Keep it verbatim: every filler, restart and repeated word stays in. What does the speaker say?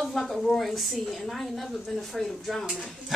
Like a roaring sea, and I ain't never been afraid of drowning.